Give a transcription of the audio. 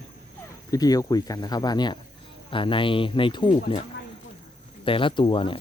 พี่ๆเขาคุยกันนะครับว่าเนี่ย ในธูปเนี่ย แต่ละตัวเนี่ย